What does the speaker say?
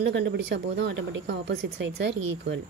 ஒன்று கண்டுபிடிச்சா போதும், ஆட்டோமேட்டிக்காக opposite sides are equal.